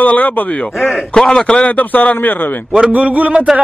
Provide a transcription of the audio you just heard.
Laga badiyo kooxda kale inay dab saaraan miyay rabeen? War guulguul ma.